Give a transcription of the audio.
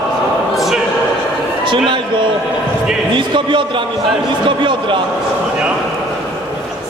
3. Trzymaj go. Nisko biodra, Michał, nisko biodra.